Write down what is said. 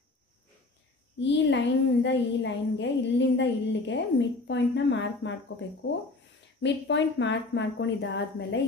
ಈ ಲೈನಿಂದ ಈ ಲೈನ್ಗೆ, ಇಲ್ಲಿಂದ ಇಲ್ಲಿಗೆ ಮಿಡ್ ಪಾಯಿಂಟ್ನ ಮಾರ್ಕ್ ಮಾಡ್ಕೋಬೇಕು. Mid point mark ಮಾಡ್ಕೊಂಡಿದ್ದಾದಮೇಲೆ.